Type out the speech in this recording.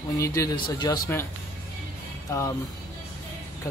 When you do this adjustment, because